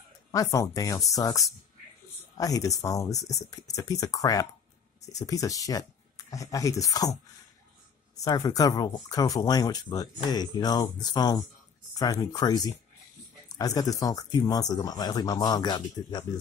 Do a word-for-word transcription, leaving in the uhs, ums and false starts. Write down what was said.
My phone damn sucks. I hate this phone. It's, it's, a, it's a piece of crap. It's a piece of shit. I, I hate this phone. Sorry for the colorful, colorful language, but hey, you know, this phone drives me crazy. I just got this phone a few months ago. My, my, my mom got me, got me this.